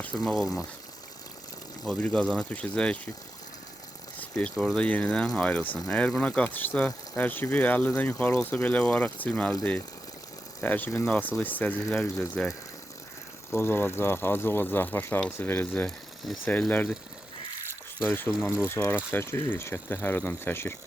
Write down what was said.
Qarışdırmaq olmaz. O bir qazana tökəcəyik ki, spirt orada yenidən ayrılsın. Əgər buna qatışsa, tərkibi 50-dən yuxarı olsa belə o araq içilməlidir. Tərkibində asılı hissəciklər üzəcək. Toz olacaq, acı olacaq, baş ağrısı verəcək. Neçə illərdir kuslar üsulla da olsa araq çəkirik, kənddə hər adam çəkir.